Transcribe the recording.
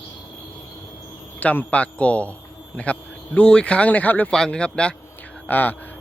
จำปากอนะครับ ดูอีกครั้งนะครับแล้วฟังนะครับนะ